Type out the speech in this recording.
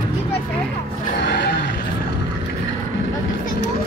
He's right there.